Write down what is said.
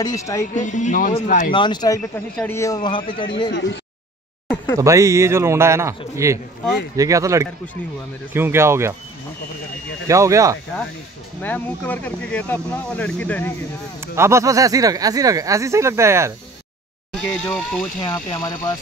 Strike है, non strike पे कशी चढ़ी है और वहाँ पे चढ़ी है। तो भाई ये जो लौंडा है ना, ये क्या था लड़की? कुछ नहीं हुआ मेरे। क्यों, क्या हो गया? क्या हो गया? मैं मुंह कवर करके गया था अपना और लड़की डरी गई मेरे से। हाँ बस बस ऐसे ही रख, ऐसे ही रख, ऐसे ही सही लगता है यार। के जो कोच हैं यहाँ पे हमारे पास।